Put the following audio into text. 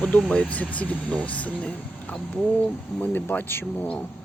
Подобаються ці відносини, або ми не бачимо.